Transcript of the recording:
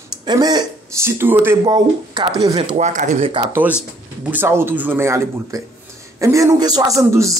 Enben, sitou yo te ba w 83, 94, boul sa yo toujou renmen rale boul pè. Ebyen, nou gen 72.